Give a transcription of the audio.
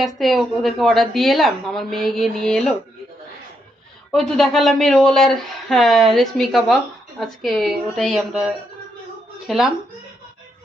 আস্তে ওদেরকে অর্ডার দিয়ে এলাম, আমার মেয়ে গিয়ে নিয়ে এলো। ওই তো দেখালাম রোল আর রেশমি কাবাব, আজকে ওটাই আমরা খেলাম।